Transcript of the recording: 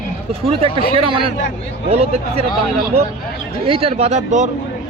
তো শুরুতে একটা সেরা মানের বলদ দেখতেছি, এটার দাম জানবো যে এইটার বাজার দর।